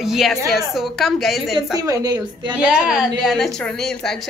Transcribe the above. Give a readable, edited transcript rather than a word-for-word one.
Yes. So come, guys, and You can see my nails. They are natural nails. They are natural nails actually.